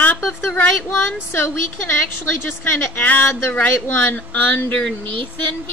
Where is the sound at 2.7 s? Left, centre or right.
Left.